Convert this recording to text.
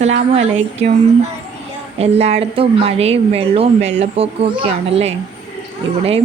അസ്സലാമു അലൈക്കും. എല്ലായിടത്തും മഴയും വെള്ളവും വെള്ളപ്പൊക്കവും ഒക്കെയാണല്ലേ. ഇവിടെയും.